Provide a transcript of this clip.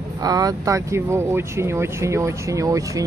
А так его очень-очень-очень-очень.